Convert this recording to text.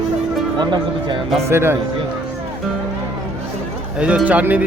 বদনাম করতে চাই না। সেটাই। এই যে চাটনি।